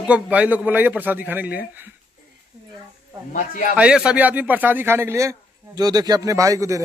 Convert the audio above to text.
आपको भाई लोग बुलाइए प्रसादी खाने के लिए। आइए सभी आदमी प्रसादी खाने के लिए, जो देखिए अपने भाई को दे रहे।